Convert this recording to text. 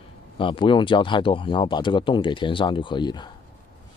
啊，不用浇太多，然后把这个洞给填上就可以了。